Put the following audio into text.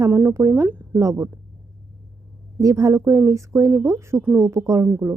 সামান্য পরিমাণ লবণ দিয়ে ভালো করে মিক্স করে নিব শুকনো উপকরণগুলো।